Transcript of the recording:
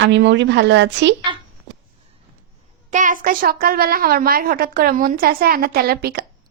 আমি মৌরি ভালো আছি। তাই আজকে সকালবেলা আমার মায়ের হঠাৎ করে মন চাচ্ছে আনা তেলাপিয়া।